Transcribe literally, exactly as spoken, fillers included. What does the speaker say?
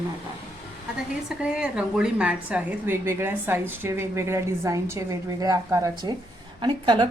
Mat आहे. आता हे सगळे रंगोळी मॅट्स आहेत, वेगवेगळ्या साईजचे, वेगवेगळ्या डिझाईनचे, वेगवेगळ्या आकाराचे आणि कलर.